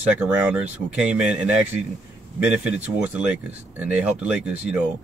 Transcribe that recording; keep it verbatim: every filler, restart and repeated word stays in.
Second rounders who came in and actually benefited towards the Lakers, and they helped the Lakers, you know,